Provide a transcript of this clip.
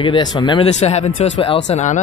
Look at this one. Remember this what happened to us with Elsa and Anna?